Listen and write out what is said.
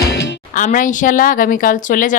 আমরা ইনশাল্লাহ আগামীকাল চলে যাব।